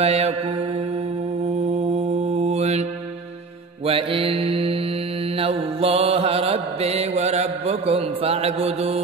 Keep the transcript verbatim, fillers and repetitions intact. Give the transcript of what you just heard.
فيكون. وإن الله ربي وربكم فاعبدوه.